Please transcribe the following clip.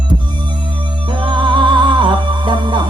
คราบดำดำ